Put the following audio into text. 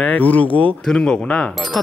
누르고 드는 거구나.